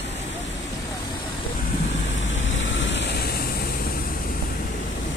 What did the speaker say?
(no speech)